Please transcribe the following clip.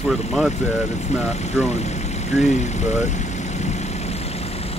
Where the mud's at, it's not growing green, but.